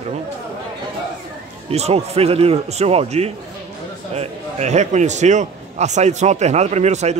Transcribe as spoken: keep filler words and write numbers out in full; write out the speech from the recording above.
Isso foi o que fez ali o seu Valdir. É, é, reconheceu. A saída são alternadas, primeiro saída.